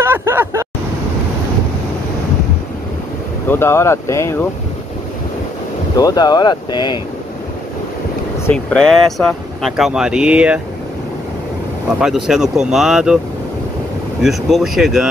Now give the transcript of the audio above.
Toda hora tem, viu? Toda hora tem. Sem pressa, na calmaria. Papai do céu no comando. E os povos chegando.